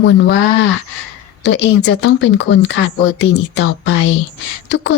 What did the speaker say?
วลว่า ตัวเองจะต้องเป็นคนขาดโปรตีนอีกต่อไป ทุกคน